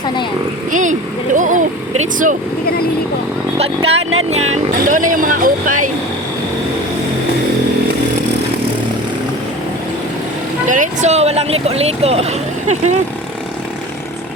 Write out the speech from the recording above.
Sana yan? Oo, diretso. Hindi ka naliliko. Pagkanan yan, andoon na yung mga ukay. Diretso, walang liko-liko.